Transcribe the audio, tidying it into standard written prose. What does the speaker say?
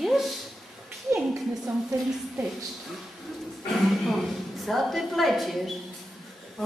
Wiesz, piękne są te listeczki. Co ty pleciesz?